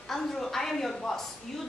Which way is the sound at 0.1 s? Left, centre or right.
Centre.